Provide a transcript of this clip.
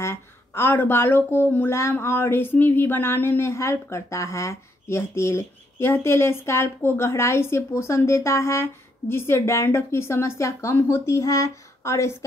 है और बालों को मुलायम और रेशमी भी बनाने में हेल्प करता है। यह तेल स्कैल्प को गहराई से पोषण देता है, जिससे डैंड्रफ की समस्या कम होती है और।